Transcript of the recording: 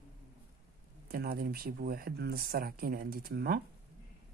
إذا غادي نمشي بواحد النص راه كاين عندي تما.